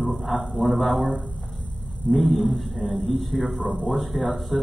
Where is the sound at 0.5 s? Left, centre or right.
Centre.